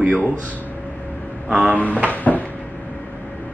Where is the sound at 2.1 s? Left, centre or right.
Left.